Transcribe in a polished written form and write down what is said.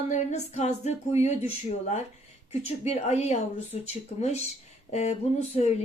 Kazdığı kuyuya düşüyorlar. Küçük bir ayı yavrusu çıkmış. Bunu söylüyor.